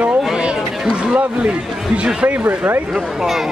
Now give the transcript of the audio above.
He's lovely. He's your favorite, right?